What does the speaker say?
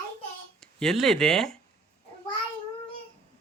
ಎಲ್ಲಿದೆ?